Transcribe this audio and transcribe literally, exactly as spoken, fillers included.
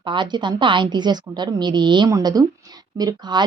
బాధ్యత అంతా ఆయన తీసేసుకుంటారు, మీది ఏముండదు. మీరు ఖాళీ.